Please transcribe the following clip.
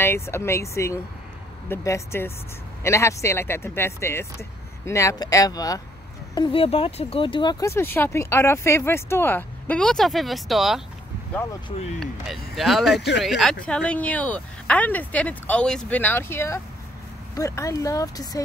Nice, amazing, the bestest, and I have to say it like that, the bestest nap ever. And we're about to go do our Christmas shopping at our favorite store. Baby, what's our favorite store? Dollar Tree. Dollar Tree. I'm telling you, I understand it's always been out here, but I love to say